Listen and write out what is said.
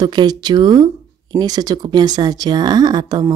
Untuk keju ini secukupnya saja, atau mau